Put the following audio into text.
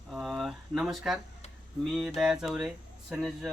नमस्कार, मी दया चौरे, सनेज.